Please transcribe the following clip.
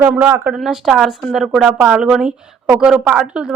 అక్కడున్న స్టార్స్ అందరూ కూడా పాల్గొని ఒకరు పాటల.